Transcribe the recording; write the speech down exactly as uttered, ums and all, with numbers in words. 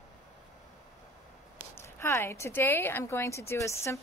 Hi, today I'm going to do a simple